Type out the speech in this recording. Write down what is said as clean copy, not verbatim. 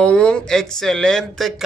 Un excelente